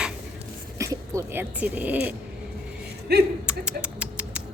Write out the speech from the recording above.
পড়ে যাচ্ছি রে।